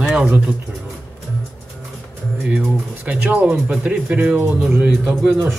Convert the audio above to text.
Я уже тут и скачал в MP3 перевел он уже, и табы.